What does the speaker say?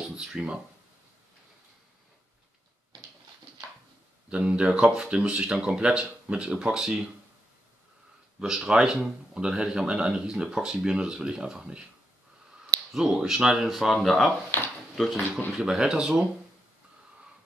Streamer. Denn der Kopf, den müsste ich dann komplett mit Epoxy überstreichen und dann hätte ich am Ende eine riesen Epoxy-Birne, das will ich einfach nicht. So, ich schneide den Faden da ab. Durch den Sekundenkleber hält das so.